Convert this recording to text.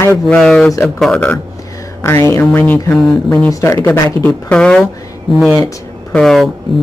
Rows of garter. All right, and when you start to go back, you do purl, knit, purl,